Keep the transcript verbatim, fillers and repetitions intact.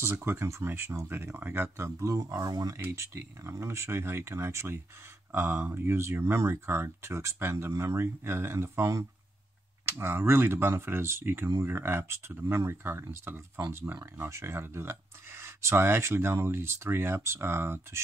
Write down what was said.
This is a quick informational video. I got the Blue R one H D, and I'm gonna show you how you can actually uh, use your memory card to expand the memory uh, in the phone. Uh, really, the benefit is you can move your apps to the memory card instead of the phone's memory, and I'll show you how to do that. So I actually downloaded these three apps uh, to